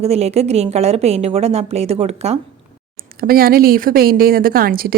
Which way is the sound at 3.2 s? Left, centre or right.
Right.